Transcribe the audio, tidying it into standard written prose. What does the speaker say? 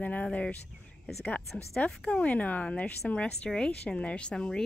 Than others has got some stuff going on. There's some restoration, there's some